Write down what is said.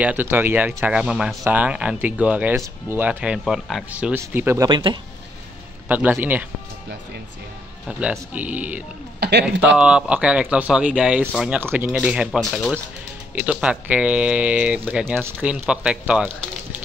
Ya, tutorial cara memasang anti gores buat handphone Asus tipe berapa ini teh? 14 in ya? 14 inch ya. 14 in. Laptop. Oke, laptop, sorry guys, soalnya aku kerjanya di handphone terus. Itu pakai brandnya Screen Protector.